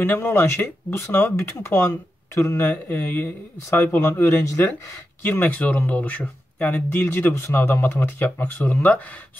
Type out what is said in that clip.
Önemli olan şey bu sınava bütün puan türüne sahip olan öğrencilerin girmek zorunda oluşu. Yani dilci de bu sınavdan matematik yapmak zorunda.